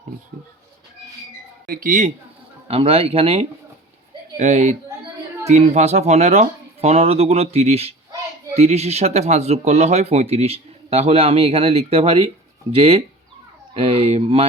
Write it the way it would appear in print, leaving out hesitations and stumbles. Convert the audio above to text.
কি আমরা এখানে এই 3 পাঁচা 15, 15 দুগুণ 30, 30-এর সাথে 5 যোগ করলে হয় 35। তাহলে আমি এখানে লিখতে পারি যে এই।